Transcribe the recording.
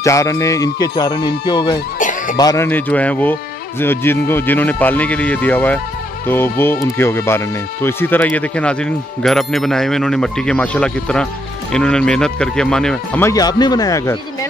4 आने इनके, 4 आने इनके हो गए, 12 आने जो हैं वो जिन्होंने पालने के लिए दिया हुआ है तो वो उनके हो गए 12 आने। तो इसी तरह ये देखें नाज़रीन, घर अपने बनाए हुए इन्होंने मट्टी के, माशाल्लाह किस तरह इन्होंने मेहनत करके। अम्मा ने, अम्मा ये आपने बनाया घर?